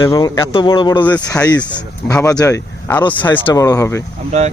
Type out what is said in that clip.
এবং এত বড় বড় যে সাইজ, ভাবা যায় আরো সাইজটা বড় হবে। আমরা।